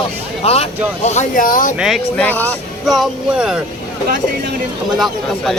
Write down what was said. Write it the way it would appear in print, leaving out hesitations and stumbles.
Ha? O, ayan. Una, Next, next. Ha? From where? Pasay lang rin. Malapit lang pala.